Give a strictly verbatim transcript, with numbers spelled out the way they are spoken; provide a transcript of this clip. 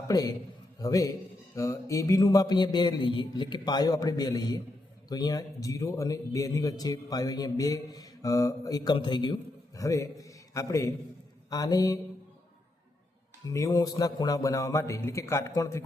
આપણે હવે એ બીનું માપ અહીંયા બે લઈએ, એટલે કે પાયો આપણે બે લઈએ, તો અહીંયા જીરો અને બેની વચ્ચે પાયો અહીંયા બે અ, એકમ થઈ ગયું. હવે આપણે આને નેવું અંશના ખૂણા બનાવવા માટે, એટલે કે કાટકોણ.